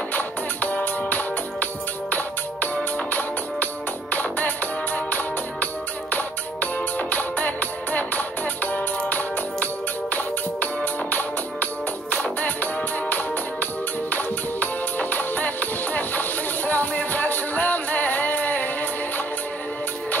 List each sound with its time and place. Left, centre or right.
0.1 s music: left
14.1 s music: left